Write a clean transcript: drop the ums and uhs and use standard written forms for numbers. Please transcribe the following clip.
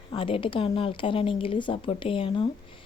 ആദ്യമായിട്ട് കാണുന്ന ആൾക്കാരാണെങ്കിൽ സപ്പോർട്ട് ചെയ്യണം.